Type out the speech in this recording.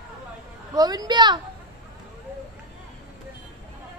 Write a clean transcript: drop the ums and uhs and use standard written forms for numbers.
गोविंद भैया।